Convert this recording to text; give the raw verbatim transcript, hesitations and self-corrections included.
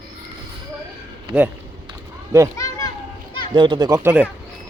দে দে দে, ওইটা দে, ককটা দে।